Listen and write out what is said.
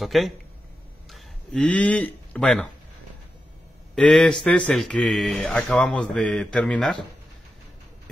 ¿Ok? Y bueno, este es el que acabamos de terminar.